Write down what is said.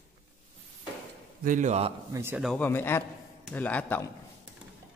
Dây lửa mình sẽ đấu vào máy S, đây là S tổng.